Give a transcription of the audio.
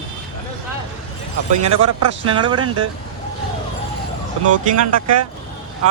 അപ്പോൾ ഇങ്ങനെ കുറേ പ്രശ്നങ്ങൾ ഇവിടെ ഉണ്ട്. അപ്പോൾ നോക്കിയും കണ്ടൊക്കെ.